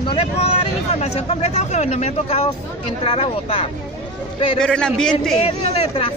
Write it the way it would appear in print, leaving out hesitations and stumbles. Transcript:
No le puedo dar la información completa porque no me ha tocado entrar a votar. Pero el ambiente. El medio de transporte.